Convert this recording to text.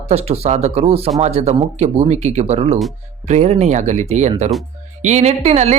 ಮತ್ತಷ್ಟು ಸಾಧಕರು ಸಮಾಜದ ಮುಖ್ಯ ಭೂಮಿಕೆಗೆ ಬರಲು ಪ್ರೇರಣೆಯಾಗಲಿದೆ ಎಂದರು. ಈ ನಿಟ್ಟಿನಲ್ಲಿ.